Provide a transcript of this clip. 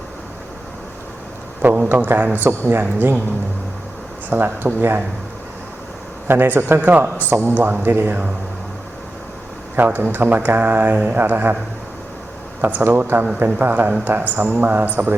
พระองค์ต้องการสุขอย่างยิ่ง สละทุกอย่าง ในสุดท่านก็สมหวังทีเดียว เข้าถึงธรรมกายอรหัต ตรัสรู้ธรรมเป็นพระอรหันตสัมมาสัมพุทธ